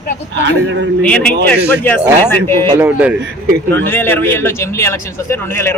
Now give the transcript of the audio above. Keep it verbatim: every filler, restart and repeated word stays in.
నేనైతే ఎక్స్పెక్ట్ చేస్తాను ఏంటంటే భలే ఉంటుంది. రెండు వేల ఇరవై ఏడులో జమిలీ ఎలక్షన్స్ వస్తే రెండు వేల.